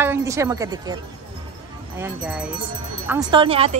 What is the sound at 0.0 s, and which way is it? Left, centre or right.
Speech, centre.